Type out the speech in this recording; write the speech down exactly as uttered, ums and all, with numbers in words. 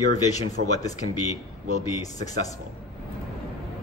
Your vision for what this can be will be successful.